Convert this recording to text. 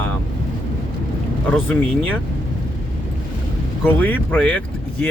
Розуміння, коли проєкт є.